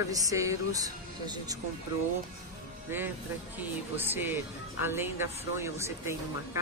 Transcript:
Travesseiros que a gente comprou, né, para que você, além da fronha, você tenha uma